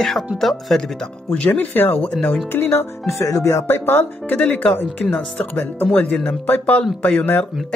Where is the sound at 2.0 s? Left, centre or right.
Left.